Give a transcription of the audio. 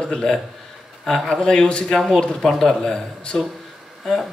இல்லை, அதெல்லாம் யோசிக்காமல் ஒருத்தர் பண்ணுறார்ல. ஸோ.